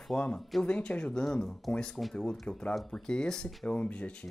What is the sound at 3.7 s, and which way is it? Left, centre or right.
Speech, left.